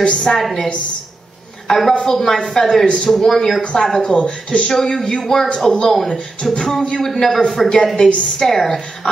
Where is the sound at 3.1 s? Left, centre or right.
Centre.